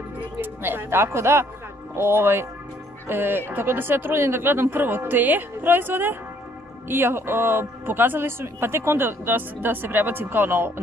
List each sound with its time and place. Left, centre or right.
0.4 s a man's voice: right